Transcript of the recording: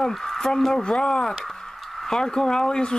From The Rock. Hardcore Holly is